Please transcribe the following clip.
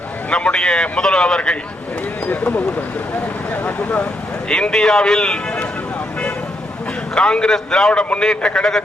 நம்முடைய முதல்வர் அவர்கள் இந்தியாவில் காங்கிரஸ் திராவிட முன்னேற்ற கழக.